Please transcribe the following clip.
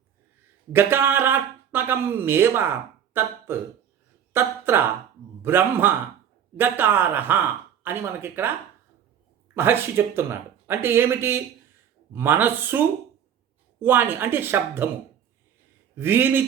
గకారాత్మకం మేవ తత్ తత్ర బ్రహ్మ గకారః అని మనకిక్కడ మహర్షి చెప్తున్నాడు. అంటే ఏమిటి? మనస్సు, వాణి అంటే శబ్దము, వీని.